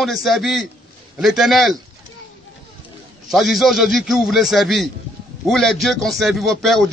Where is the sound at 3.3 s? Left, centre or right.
Centre.